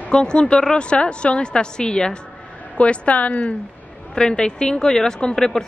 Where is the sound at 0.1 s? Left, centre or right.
Left.